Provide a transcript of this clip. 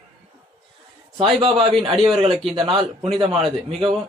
சாய்பாபாவின் அடியவர்களுக்கு இந்த நாள் புனிதமானது. மிகவும்.